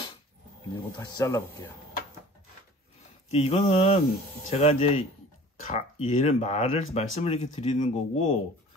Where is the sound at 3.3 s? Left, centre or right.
Left.